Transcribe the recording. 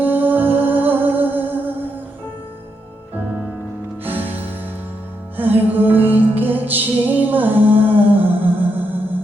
알고 있겠지만.